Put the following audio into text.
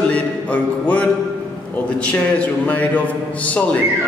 Solid oak wood, or the chairs were made of solid.